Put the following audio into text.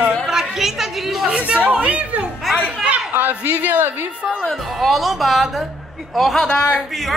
Pra quem tá dirigindo é horrível. Mas não é. A Vivian, ela vive falando, ó a lombada, ó o radar. É pior.